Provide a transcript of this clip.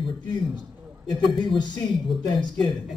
Refused if it be received with thanksgiving.